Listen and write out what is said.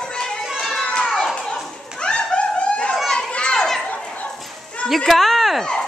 You go.